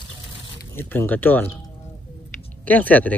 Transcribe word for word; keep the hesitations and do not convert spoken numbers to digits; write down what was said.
เห็ดผึ้งกระจ้อน แกงแซ่บแต่